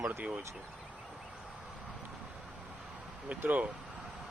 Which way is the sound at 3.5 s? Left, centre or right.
Right.